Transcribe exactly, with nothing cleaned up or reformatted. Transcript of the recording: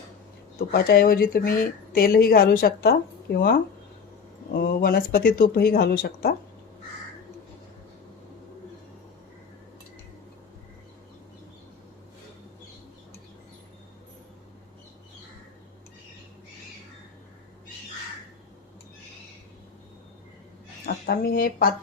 तुपाच्या ऐवजी तुम्ही तेलही घालू शकता किंवा वनस्पती तूपही घालू शकता. आता मी हे पात.